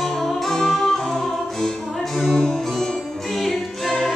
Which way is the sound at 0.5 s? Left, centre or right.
Centre.